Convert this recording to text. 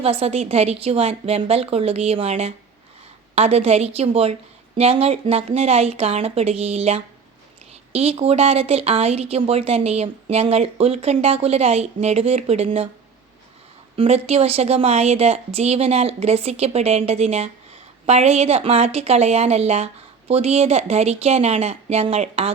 വസതി ധരിക്കുവാൻ വെമ്പൽ കൊള്ളുകയുമാണ്. അത് ധരിക്കുമ്പോൾ ഞങ്ങൾ നഗ്നരായി കാണപ്പെടുകയില്ല. ഈ കൂടാരത്തിൽ ആയിരിക്കുമ്പോൾ തന്നെയും ഞങ്ങൾ ഉത്കണ്ഠാകുലരായി നെടുവീർപ്പിടുന്നു. മൃത്യുവശകമായത് ജീവനാൽ ഗ്രസിക്കപ്പെടേണ്ടതിന് പഴയത് മാറ്റിക്കളയാനല്ല, പുതിയത് ധരിക്കാനാണ് ഞങ്ങൾ.